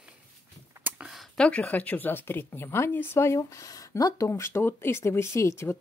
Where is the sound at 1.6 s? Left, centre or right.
Left.